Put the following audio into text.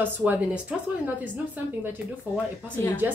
Trustworthiness. Trustworthiness is not something that you do for one person. You just